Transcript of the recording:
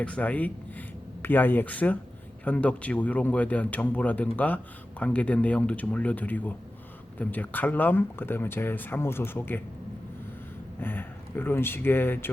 BIX, 현덕지구 이런 거에 대한 정보라든가 관계된 내용도 좀 올려드리고, 그다음에 제 칼럼, 그다음에 제 사무소 소개, 이런 식의.